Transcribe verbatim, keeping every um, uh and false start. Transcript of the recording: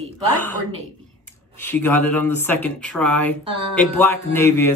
Black or navy? She got it on the second try. Uh, A black navy is.